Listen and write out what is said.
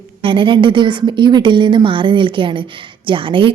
ഞാൻ 2 ദിവസം ഈ വീട്ടിൽ നിന്ന് മാറി നിൽക്കുകയാണ്. ജാനകി.